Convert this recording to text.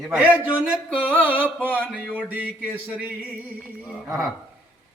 એ જોને કફન યોઢી કેસરી. હા.